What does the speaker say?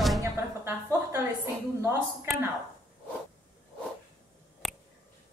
Joinha para estar fortalecendo o nosso canal.